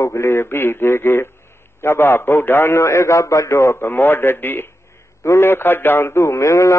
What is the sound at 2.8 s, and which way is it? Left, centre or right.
Speech, left.